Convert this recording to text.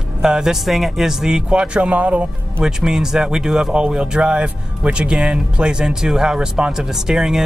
This thing is the Quattro model, which means that we do have all-wheel drive, which again plays into how responsive the steering is.